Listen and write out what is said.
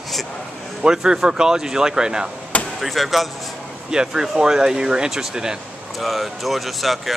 What are 3 or 4 colleges you like right now? 3 favorite colleges? Yeah, 3 or 4 that you were interested in. Georgia, South Carolina.